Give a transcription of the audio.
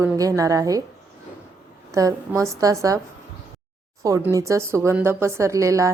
घेणार आहे. तर मस्त असा फोडणीचा सुगंध पसरलेला.